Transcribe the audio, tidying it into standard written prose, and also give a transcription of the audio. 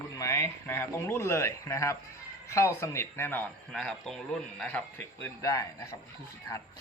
รุ่นไหมนะครับตรงรุ่นเลยนะครับ เข้าสนิทแน่นอนนะครับ ตรงรุ่นนะครับถือปืนได้นะครับคุณสุทัศน์